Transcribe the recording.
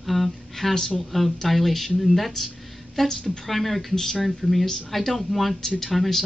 hassle of dilation. And that's the primary concern for me, is I don't want to tie myself.